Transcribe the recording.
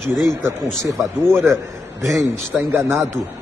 Direita conservadora, bem, está enganado.